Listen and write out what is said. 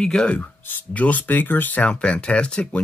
You go. Dual speakers sound fantastic when